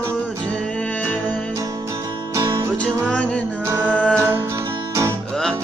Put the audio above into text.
मुझे कुछ मांगना।